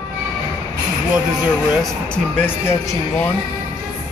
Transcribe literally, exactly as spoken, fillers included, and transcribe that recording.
This is well-deserved rest for Team Bestia Chingon.